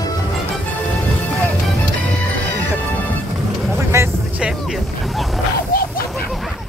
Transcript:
I think Messi is the champion.